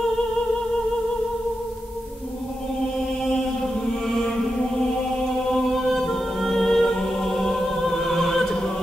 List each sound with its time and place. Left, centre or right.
5.5 s choir: centre